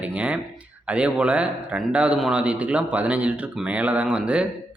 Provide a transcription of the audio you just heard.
அதே போல் ரெண்டாவது மூணாவது ஈத்துக்கெலாம் 15 லிட்டருக்கு மேலே தாங்க வந்து.